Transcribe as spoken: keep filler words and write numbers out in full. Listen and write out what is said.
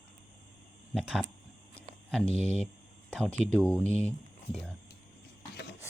นะครับ อันนี้เท่าที่ดูนี่เดี๋ยว